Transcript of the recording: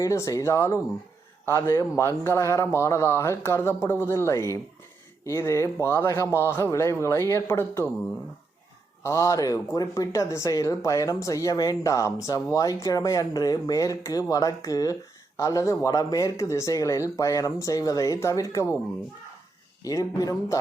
செய்தாலும் அது மங்களகரமானதாக கருதப்படுவதில்லை. இது பாதகமாக விளைவுகளை ஏற்படுத்தும். 6. குறிப்பிட்ட திசையில் பயணம் செய்ய வேண்டாம். செவ்வாய்க்கிழமை அன்று மேற்கு, வடக்கு அல்லது வடமேற்கு திசைகளில் பயணம் செய்வதை தவிர்க்கவும். இருப்பினும்.